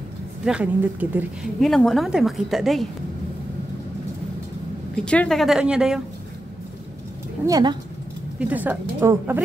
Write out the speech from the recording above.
Dira kay nindot kay diri. Ngilang wa naman tayo makita day. Picture ta kada unya dayo. Unya na. Dito sa oh, abri.